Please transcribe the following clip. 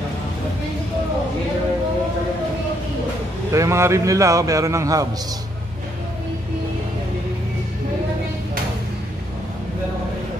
Ito yung mga rim nila, oh, meron ng hubs.